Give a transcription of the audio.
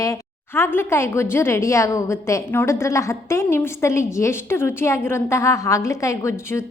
ಹಾಗಲಕಾಯಿ ಗೊಜ್ಜು ರೆಡಿ ಆಗೋಗುತ್ತೆ. ನೋಡಿದ್ರಲ್ಲ, 10 ನಿಮಿಷದಲ್ಲಿ ಎಷ್ಟು ರುಚಿಯಾಗಿರುವಂತಹ ಹಾಗಲಕಾಯಿ ಗೊಜ್ಜು.